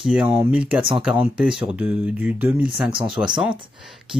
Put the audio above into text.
Qui est en 1440p sur du 2560, qui